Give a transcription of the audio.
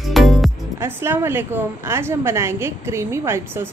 अस्सलाम वालेकुम। आज हम बनाएंगे creamy white sauce.